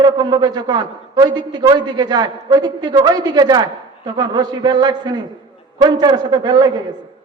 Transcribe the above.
এরকম ভাবে যখন ওই দিক থেকে ওই দিকে যায়, ওই দিক থেকে ওই দিকে যায়, তখন রশি বেল লাগছে নি, কঞ্চার সাথে বেল লাগে গেছে।